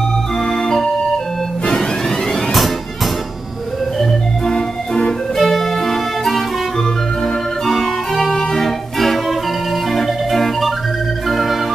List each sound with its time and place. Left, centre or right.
0.5 s music: centre
4.5 s organ: left
5.4 s music: centre
7.6 s music: centre
11.2 s organ: centre